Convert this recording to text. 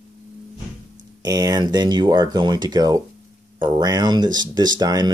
And then you are going to go around this diamond.